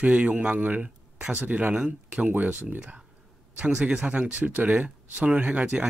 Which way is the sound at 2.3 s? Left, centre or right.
Right.